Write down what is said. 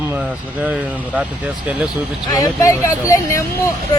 అసలు రాత్రి తీసుకెళ్ళి చూపించుకొని అబ్బాయికి అసలే నెమ్ము.